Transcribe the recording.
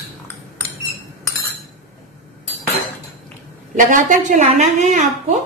लगातार चलाना है आपको।